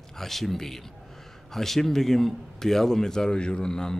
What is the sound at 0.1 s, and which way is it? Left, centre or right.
A man's voice, centre.